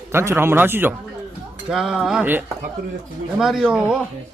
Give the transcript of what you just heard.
단체로 한번 하시죠. 자, 예. 대마리요.